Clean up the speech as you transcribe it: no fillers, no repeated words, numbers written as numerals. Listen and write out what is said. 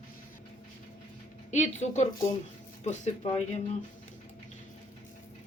І цукорком посипаємо.